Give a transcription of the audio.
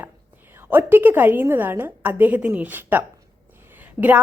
ഒറ്റയ്ക്ക് കഴിയുന്നതാണ് അദ്ദേഹത്തിന് ഇഷ്ടം.